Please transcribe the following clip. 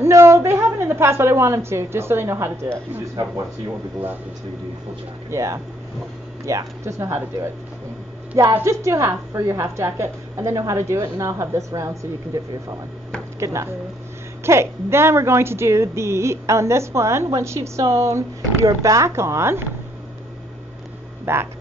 No, they haven't in the past, but I want them to, just so they know how to do it. You just have one, so you won't do the left until you do your full jacket. Yeah. Yeah, just know how to do it. Yeah, just do half for your half jacket, and then know how to do it, and I'll have this round so you can do it for your full one. Good enough. Okay, then we're going to do the, on this one, once you've sewn your back on, back.